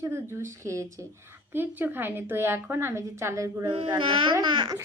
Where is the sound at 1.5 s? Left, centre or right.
Right.